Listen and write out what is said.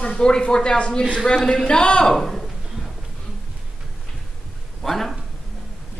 From 44,000 units of revenue? No. Why not?